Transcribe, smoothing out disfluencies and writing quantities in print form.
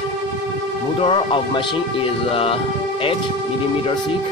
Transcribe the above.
Motor of machine is 8 mm thick.